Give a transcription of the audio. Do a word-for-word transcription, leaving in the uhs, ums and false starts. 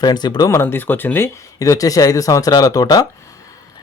Friends ఇప్పుడు మనం తీసుకొచ్చింది. ఇది వచ్చేసి ఐదు సంవత్సరాల తోట.